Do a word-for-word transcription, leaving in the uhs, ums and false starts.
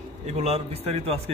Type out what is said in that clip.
এগুলার বিস্তারিত আজকে।